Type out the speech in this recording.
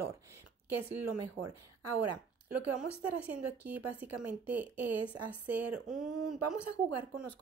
Que es lo mejor. Ahora, lo que vamos a estar haciendo aquí básicamente es vamos a jugar con los